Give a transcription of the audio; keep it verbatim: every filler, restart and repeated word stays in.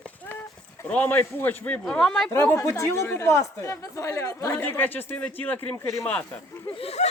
Рома і Пугач вибули. Рома й Треба по тілу попасти. Будь-яка частина тіла, крім карімата.